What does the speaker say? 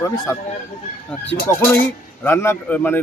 আমি সার্ভ করব। কিন্তু কখনোই রান্না মানে।